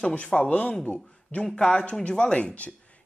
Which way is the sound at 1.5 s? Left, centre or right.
Left.